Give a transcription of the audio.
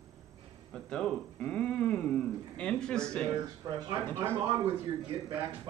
But though, interesting. Regular expression. I'm on with your get back.